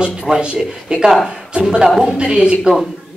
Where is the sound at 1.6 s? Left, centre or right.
Centre.